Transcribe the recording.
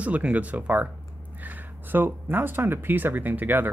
This is looking good so far. So now it's time to piece everything together.